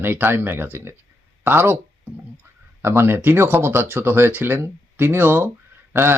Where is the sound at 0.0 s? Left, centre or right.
Right.